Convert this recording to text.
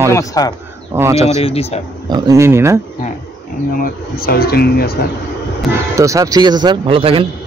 আমার স্যার। ও আচ্ছা, আমার এসডি স্যার। ইনি না? হ্যাঁ, উনি আমার sub engineer sir. তো স্যার ঠিক আছে স্যার, ভালো থাকেন।